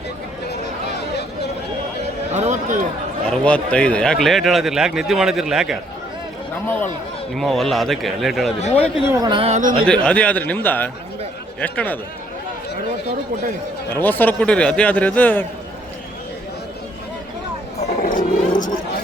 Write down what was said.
65. 65. ಯಾಕೆ ಲೇಟ್ ಹೇಳೋದಿಲ್ಲ? ಯಾಕೆ ನಿದ್ದೆ ಮಾಡೋದಿರಲ್ಲ ಯಾಕೆ? ನಮ್ಮವಲ್ಲ. ನಿಮ್ಮವಲ್ಲ, ಅದಕ್ಕೆ ಲೇಟ್ ಹೇಳೋದಿಲ್ಲ. ಗೋಳಿ ತೆಗಿ ಹೋಗೋಣ ಅದು. ಅದೇ ಆದ್ರೆ ನಿಮ್ದ ಎಷ್ಟಣ್ಣ ಅದು? 60,000 ಕೊಟ್ಟೇನಿ. 60,000 ಕೊಟ್ಟಿರಿ. ಅದೇ ಆದ್ರೆ ಅದು.